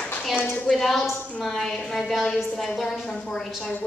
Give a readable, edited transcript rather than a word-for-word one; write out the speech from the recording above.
And without my values that I learned from 4-H, I